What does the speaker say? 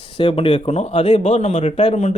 Save பண்ணி வைக்கணும். அதே போல் நம்ம ரிட்டையர்மெண்ட்.